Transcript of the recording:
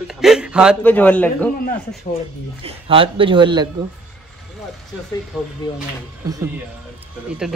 हाथ पे झोल लग गो, ऐसे छोड़ दिया। हाथ पे झोल लग गो। अच्छे से ही ठोक दिया मैं। ये तो।